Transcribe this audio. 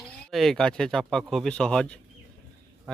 এই গাছে চাপা খুবই সহজ।